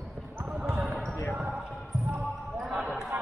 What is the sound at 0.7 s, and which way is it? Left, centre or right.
Basketball bounce, centre.